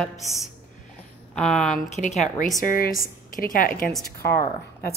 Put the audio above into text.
Kitty Cat Racers, Kitty Cat Against Car. That's